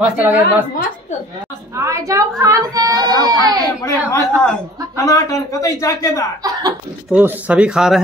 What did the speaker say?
मस्त लगे, मस्त। मस्त। आ जाओ खान के। बड़े मस्त टनाटन कतई जाकेदार। तो सभी खा रहे हैं।